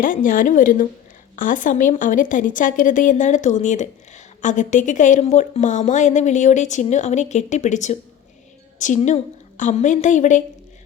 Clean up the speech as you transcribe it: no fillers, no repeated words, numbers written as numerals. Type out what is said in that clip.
ഞാനും വരുന്നു. ആ സമയം അവനെ തനിച്ചാക്കരുത് എന്നാണ് തോന്നിയത്. അകത്തേക്ക് കയറുമ്പോൾ മാമ എന്ന വിളിയോടെ ചിന്നു അവനെ കെട്ടിപ്പിടിച്ചു. ചിന്നു, അമ്മ എന്താ ഇവിടെ?